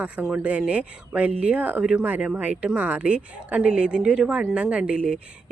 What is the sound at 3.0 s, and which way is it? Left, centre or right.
Speech, right.